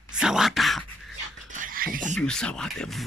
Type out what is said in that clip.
Sałata! On kupił sałatę w